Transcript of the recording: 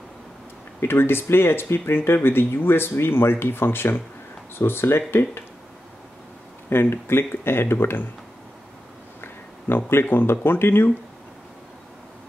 It will display HP printer with the USB multifunction. So select it and click add button. Now click on the continue.